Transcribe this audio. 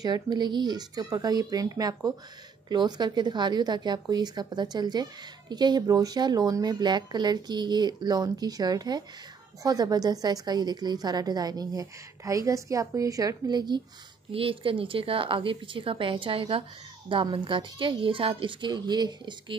Shirt मिलेगी। इसके ऊपर का ये प्रिंट मैं आपको क्लोज करके दिखा रही हूँ ताकि आपको ये इसका पता चल जाए, ठीक है। ये ब्रोशिया लोन में ब्लैक कलर की ये लोन की शर्ट है, बहुत ज़बरदस्त है इसका। ये देख लीजिए सारा डिज़ाइनिंग है। 2.5 गज़ की आपको ये शर्ट मिलेगी। ये इसका नीचे का आगे पीछे का पैच आएगा दामन का, ठीक है। ये साथ इसके ये इसकी।